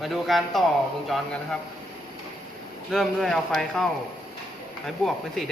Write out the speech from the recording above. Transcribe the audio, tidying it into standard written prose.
มาดูการต่อวงจรกันนะครับ เริ่มด้วยเอาไฟเข้า ไฟบวกเป็นสี